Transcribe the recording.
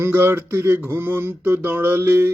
গঙ্গার তীরে ঘুমন্ত দাঁড়ালে।